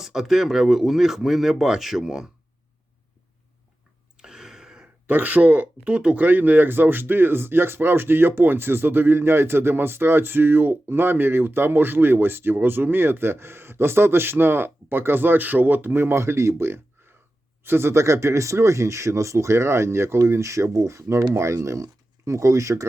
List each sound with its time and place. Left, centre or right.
0.0 s speech: centre
4.2 s a sound: centre
5.0 s speech: right